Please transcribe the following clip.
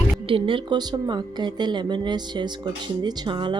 Dinner కోసం మా అక్క అయితే లెమన్ రైస్ చేసుకొచ్చింది. చాలా.